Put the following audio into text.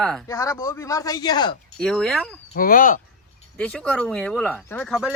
એ હારા બહુ બીમાર થઈ ગયા. એવું એમ? હોવ. તે શું કરવું એ બોલો. તમે ખબર.